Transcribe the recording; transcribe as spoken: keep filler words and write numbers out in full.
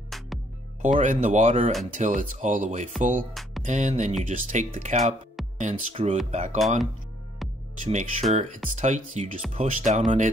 Pour in the water until it's all the way full, and then you just take the cap and screw it back on. To make sure it's tight, you just push down on it.